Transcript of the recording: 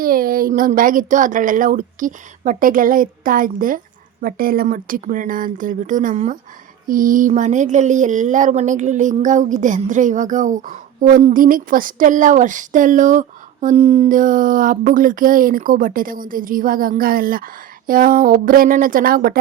ಇನ್ನೊಂದು ಬ್ಯಾಗ್ ಇತ್ತು, ಅದರಲ್ಲೆಲ್ಲ ಹುಡುಕಿ ಬಟ್ಟೆಗಳೆಲ್ಲ ಎತ್ತಾ ಇದ್ದೆ. ಬಟ್ಟೆ ಎಲ್ಲ ಮಡ್ಚಿಕ್ಬಿಡೋಣ ಅಂತೇಳ್ಬಿಟ್ಟು. ನಮ್ಮ ಈ ಮನೆಗಳಲ್ಲಿ, ಎಲ್ಲರ ಮನೆಗಳಲ್ಲಿ ಹೆಂಗಾಗಿದೆ ಅಂದರೆ, ಇವಾಗ ಒಂದು ದಿನಕ್ಕೆ ಫಸ್ಟೆಲ್ಲ ವರ್ಷದಲ್ಲೋ ಒಂದು ಹಬ್ಬಗಳಿಗೆ ಏನಕ್ಕೋ ಬಟ್ಟೆ ತಗೊತಿದ್ರು. ಇವಾಗ ಹಂಗಾಗಲ್ಲ. ಒಬ್ರು ಏನಾನ ಚೆನ್ನಾಗಿ ಬಟ್ಟೆ.